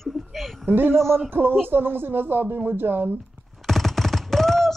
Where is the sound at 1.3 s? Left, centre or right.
Right.